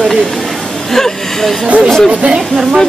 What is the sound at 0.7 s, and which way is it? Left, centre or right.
A woman's voice, centre.